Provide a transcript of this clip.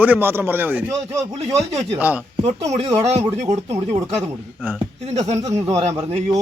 ചോദ്യം മാത്രം പറഞ്ഞാൽ മതി. പുള്ളി ചോദ്യം ചോദിച്ചതാ. തൊട്ട് മുടിഞ്ഞ്, തൊടാതെ മുടിഞ്ഞ്, കൊടുത്ത് മുടിഞ്ഞ്, കൊടുക്കാതെ മുടിഞ്ഞ്. ഇതിന്റെ സെൻസസ് എന്ന് പറയാൻ പറഞ്ഞു. ഈ.